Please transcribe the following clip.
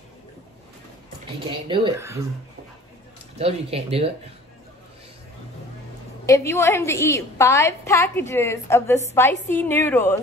He can't do it. I told you he can't do it. If you want him to eat 5 packages of the spicy noodles.